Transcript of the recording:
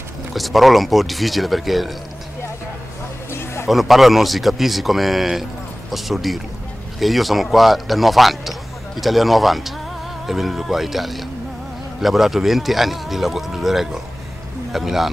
Questa parola è un po' difficile perché quando parla non si capisce come posso dirlo. Perché io sono qua da 90, Italia 90, è venuto qua in Italia. Ho lavorato 20 anni di regolo a Milano.